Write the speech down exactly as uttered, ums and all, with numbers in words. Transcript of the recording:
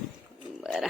बरं.